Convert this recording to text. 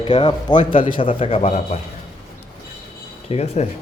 45,000 টাকা ভাড়া পায়, ঠিক আছে।